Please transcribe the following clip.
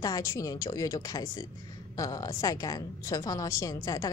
大概去年9月就开始，晒干存放到现在，大概。